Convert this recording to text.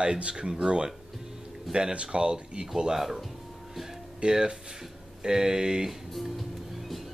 Congruent, then it's called equilateral. If a